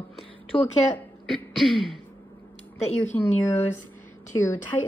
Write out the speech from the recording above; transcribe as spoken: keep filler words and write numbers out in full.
Toolkit that you can use to tighten.